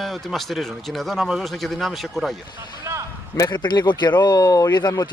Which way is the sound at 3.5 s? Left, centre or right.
Left.